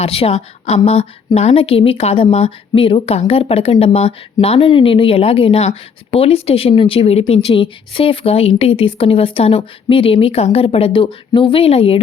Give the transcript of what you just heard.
హర్ష, అమ్మా నాన్నకేమీ కాదమ్మా, మీరు కంగారు పడకండమ్మా. నాన్నని నేను ఎలాగైనా పోలీస్ స్టేషన్ నుంచి విడిపించి సేఫ్గా ఇంటికి తీసుకొని వస్తాను. మీరేమీ కంగారు పడద్దు. నువ్వే ఇలా.